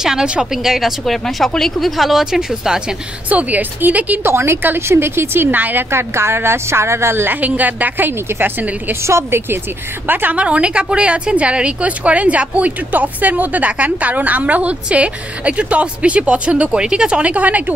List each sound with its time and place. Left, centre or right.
0.0 s a woman's voice: centre
3.3 s a woman's voice: right
4.2 s a woman's voice: right
5.6 s a woman's voice: right
5.9 s a woman's voice: right
7.2 s a woman's voice: right
9.0 s a woman's voice: right
10.0 s a woman's voice: right
10.3 s a woman's voice: right
17.3 s a woman's voice: right